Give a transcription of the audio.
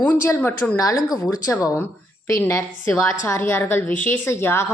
ஊஞ்சல் மற்றும் நலுங்கு உற்சவமும், பின்னர் சிவாச்சாரியார்கள் விசேஷ யாகம்.